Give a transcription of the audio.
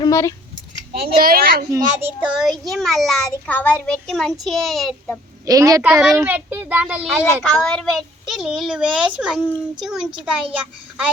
మరి? అది తోగి మళ్ళీ అది కవర్ పెట్టి మంచిగా చేస్తాం. ఏం చేస్తారు? పెట్టి దాంట్లో అలా కవర్ పెట్టి నీళ్ళు వేసి మంచిగా ఉంచుతాం. ఇక.